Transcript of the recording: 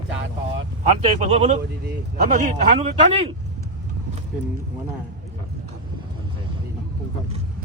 จ่าต่อ พันเอกประทวนพลึก ทำหน้าที่ทหารการยิง เป็นหัวหน้า ผมก็